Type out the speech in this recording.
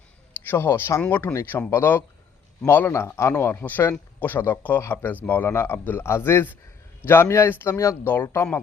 সহ সাংগঠনিক সম্পাদক মাওলানা আনোয়ার হোসেন, কোষাধ্যক্ষ হাফেজ মাওলানা আব্দুল আজিজ, জামিয়া ইসলামিয়া দলটা।